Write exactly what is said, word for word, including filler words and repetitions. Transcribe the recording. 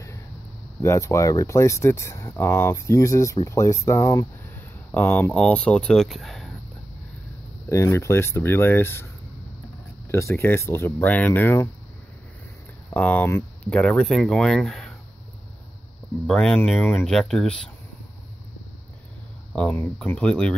That's why I replaced it. Uh, fuses, replaced them. Um, also took and replaced the relays, just in case. Those are brand new. Um, got everything going. Brand new injectors. Um, completely